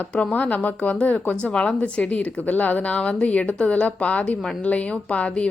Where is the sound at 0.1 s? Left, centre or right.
Centre.